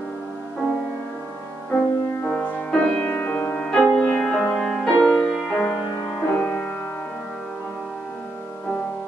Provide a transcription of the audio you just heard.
(no speech)